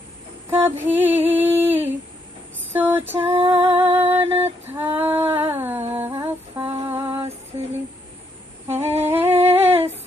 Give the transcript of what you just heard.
कभी सोचा न था फासले।